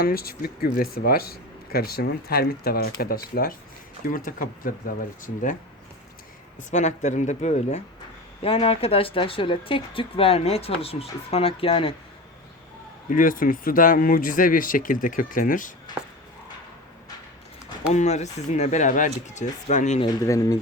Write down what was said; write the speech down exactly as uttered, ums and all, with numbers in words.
Çiftlik gübresi var. Karışımın termit de var arkadaşlar. Yumurta kabukları da var içinde. Ispanaklarım da böyle. Yani arkadaşlar şöyle tek tük vermeye çalışmış. Ispanak yani biliyorsunuz suda mucize bir şekilde köklenir. Onları sizinle beraber dikeceğiz. Ben yine eldivenimi